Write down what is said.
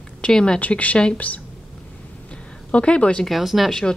Geometric shapes. Okay, boys and girls, now it's your